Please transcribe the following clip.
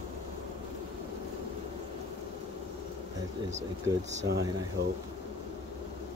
That is a good sign, I hope.